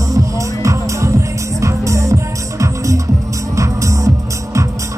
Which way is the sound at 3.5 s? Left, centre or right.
Right.